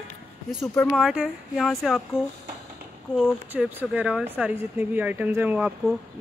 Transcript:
ये super mart है, यहाँ से आपको कोक, चिप्स वगैरह सारी जितनी भी आइटम्स हैं वो आपको।